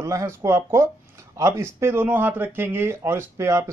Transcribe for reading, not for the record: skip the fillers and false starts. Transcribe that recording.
है उसको आपको। आप इस पे दोनों हाथ रखेंगे और इस पे आप।